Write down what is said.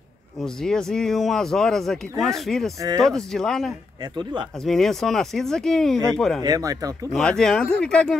Uns dias e umas horas aqui com as filhas, todas de lá, né? É tudo de lá. As meninas são nascidas aqui em Ivaiporã. É, mas então tudo Não lá. Adianta ficar com